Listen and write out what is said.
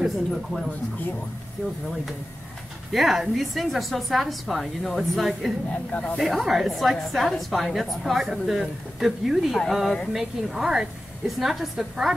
Into a coil, it's cool. Feels really good. Yeah, and these things are so satisfying, you know, it's like, they are, it's like satisfying. That's part of the beauty of making art. It's not just the product.